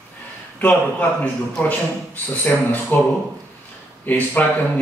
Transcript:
Този доклад, между прочим, съвсем наскоро е изпратен.